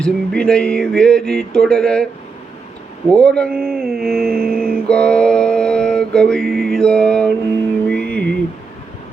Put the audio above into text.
விசும்பினை வேதி தொடர ஓரங்கா கவைதானும்.